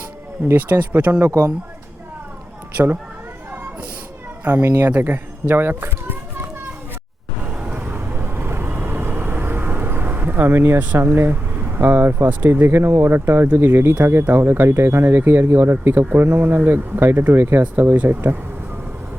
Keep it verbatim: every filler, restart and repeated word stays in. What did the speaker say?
Distance প্রচণ্ড কম। চলো আমিনিয়া থেকে যাওয়া যাক। আমিনিয়ার সামনে, আর ফার্স্টেই দেখে নেবো অর্ডারটা যদি রেডি থাকে তাহলে গাড়িটা এখানে রেখেই আর কি order pick up করে নেবো, নাহলে গাড়িটা একটু রেখে আসতে হবে ওই সাইডটা।